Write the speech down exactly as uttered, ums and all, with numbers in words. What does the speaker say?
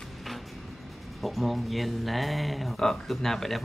หกโมงเย็นแล้วก็คืบหน้าไปได้